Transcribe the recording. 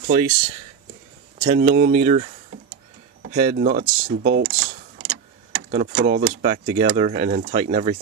Place 10 millimeter head nuts and bolts. Gonna put all this back together and then tighten everything.